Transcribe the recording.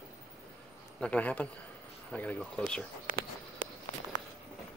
Not gonna happen. I gotta go closer.